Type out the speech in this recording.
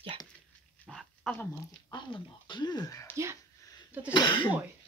Ja. Maar allemaal, allemaal kleuren. Ja, dat is wel mooi.